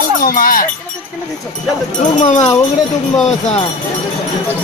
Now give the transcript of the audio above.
தூக்கு மாமா, தூக்கு மாமா, உங்ககிட்ட தூக்கு மாமா சார்.